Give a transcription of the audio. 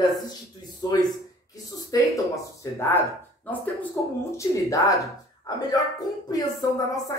Das instituições que sustentam uma sociedade, nós temos como utilidade a melhor compreensão da nossa